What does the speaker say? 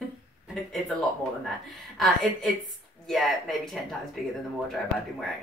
It's a lot more than that. It's, yeah, maybe 10 times bigger than the wardrobe I've been wearing.